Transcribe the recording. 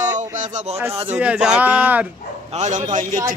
पैसा बहुत, आज होगी पार्टी, 80,000। आज हम खाएंगे।